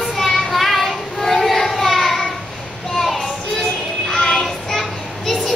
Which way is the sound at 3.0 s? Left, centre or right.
Centre.